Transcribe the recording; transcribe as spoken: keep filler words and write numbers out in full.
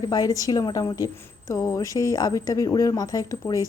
বাইরে ছিল মোটামুটি, তো সেই আবির টাবির উড়ে ওর মাথায় একটু পড়ে।